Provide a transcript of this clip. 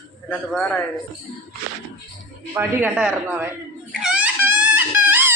അല്ലാണ്ട് വേറെ വടി കണ്ടായിരുന്നു അവൻ.